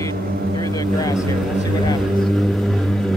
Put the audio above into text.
Through the grass here. We'll see what happens.